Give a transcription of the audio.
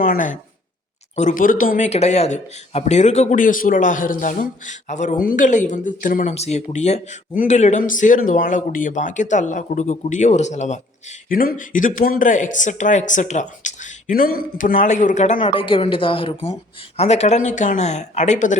ஒரு பொருத்தமுமே கிடையாது. அப்படி இருக்கக்கூடிய சூழலாக இருந்தாலும் அவர் உங்களை வந்து திருமணம் செய்யக்கூடிய, உங்களிடம் சேர்ந்து வாழக்கூடிய பாக்கியத்தை அல்லாஹ் கொடுக்கக்கூடிய ஒரு செலவாக. இன்னும் இது போன்ற எக்ஸட்ரா எக்ஸட்ரா. இன்னும் இப்போ நாளைக்கு ஒரு கடன் அடைக்க வேண்டியதாக இருக்கும். அந்த கடனுக்கான அடைப்பதற்கு.